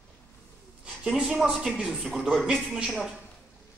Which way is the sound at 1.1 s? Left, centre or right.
Centre.